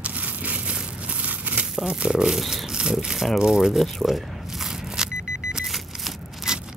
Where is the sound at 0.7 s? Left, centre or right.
Right.